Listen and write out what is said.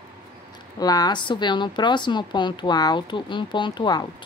Laço, venho no próximo ponto alto, um ponto alto.